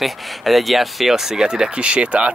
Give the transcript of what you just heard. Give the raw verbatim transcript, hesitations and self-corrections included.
Ez egy ilyen félsziget, ide kisétáltunk.